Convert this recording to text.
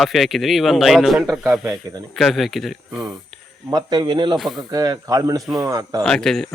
Coffee ಹಾಕಿದ್ರಿ, ಈ ಒಂದು 500 ಸೆಂಟರ್ ಕಾಫಿ ಹಾಕಿದ್ದಾನೆ. ಕಾಫಿ ಹಾಕಿದ್ರಿ. ಮತ್ತೆ ವೆನಿಲಾ ಪಕ್ಕಕ್ಕೆ ಕಾಳು ಮೆಣಸನ್ನು ಹಾಕ್ತಾ ಆಗ್ತಾಯಿದ್ರಿ.